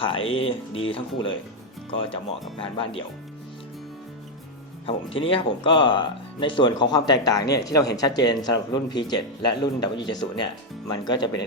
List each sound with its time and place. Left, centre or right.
0.3 s speech: centre
2.6 s speech: centre
4.9 s speech: centre